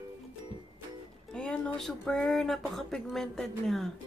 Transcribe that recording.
Ayan o, super napaka-pigmented niya.